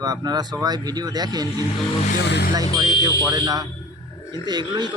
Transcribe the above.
আপনারা সবাই ভিডিও দেখেন, কিন্তু কেউ রিপ্লাই করে, কেউ করে না। কিন্তু এগুলোই।